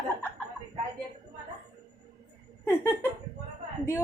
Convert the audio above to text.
काय द्यायचं तुम्हाला? देऊ.